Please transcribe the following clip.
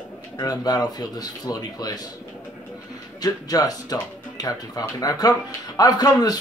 Or on the battlefield, this floaty place. Just don't, Captain Falcon. I've come this